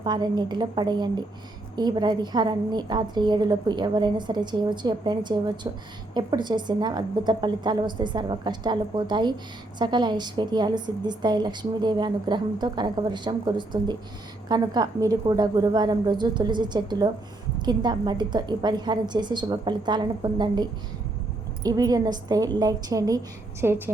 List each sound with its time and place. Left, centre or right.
0.0 s a woman's voice: centre